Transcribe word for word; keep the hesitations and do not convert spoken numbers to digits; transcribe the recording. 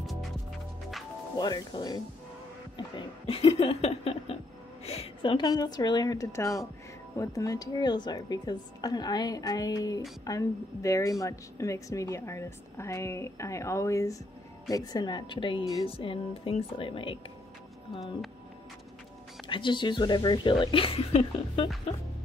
Watercolor, I think. Sometimes it's really hard to tell what the materials are because I don't I I I'm very much a mixed media artist. I I always mix and match what I use in things that I make. Um, I just use whatever I feel like.